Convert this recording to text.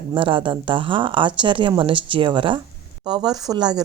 ತಜ್ಞರಾದಂತಹ Acharya ಮನೀಶ್ಜಿಯವರ powerful.